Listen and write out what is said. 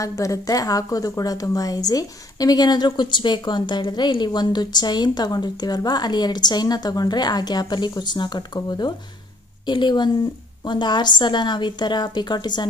ಬರುತ್ತೆ, ಹಾಕೋದು ಕೂಡ ತುಂಬ ಈಸಿ. ನಿಮಗೇನಾದರೂ ಕುಚ್ಚು ಬೇಕು ಅಂತ ಹೇಳಿದ್ರೆ ಇಲ್ಲಿ ಒಂದು ಚೈನ್ ತಗೊಂಡಿರ್ತೀವಲ್ವ, ಅಲ್ಲಿ ಎರಡು ಚೈನ್ನ ತಗೊಂಡ್ರೆ ಆ ಗ್ಯಾಪಲ್ಲಿ ಕುಚ್ಚನ್ನ ಕಟ್ಕೋಬೋದು. ಇಲ್ಲಿ ಒಂದು 6 ಸಲ ನಾವು ಈ ಥರ ಪಿಕಾಟ್ ಡಿಸೈನ್.